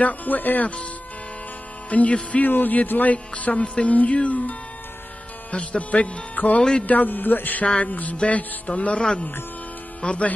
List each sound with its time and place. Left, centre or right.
0.0 s a man's voice: left
1.9 s speech: left
2.4 s a man's voice: left
7.6 s speech: left
10.0 s speech: left